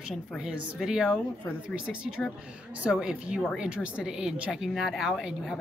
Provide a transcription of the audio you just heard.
For his video for the 360 trip. So if you are interested in checking that out and you have